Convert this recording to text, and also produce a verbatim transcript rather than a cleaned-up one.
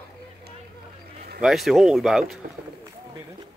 Waar is die hol überhaupt? Binnen.